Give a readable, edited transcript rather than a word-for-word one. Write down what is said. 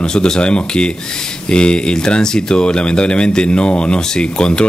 Nosotros sabemos que el tránsito lamentablemente no se controla.